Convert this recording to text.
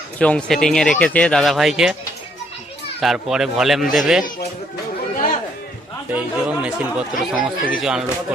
চোং সেটিংয়ে রেখেছে দাদা ভাইকে, তারপরে ভলিউম দেবে। সেই যে মেশিনপত্র সমস্ত কিছু আনলোড।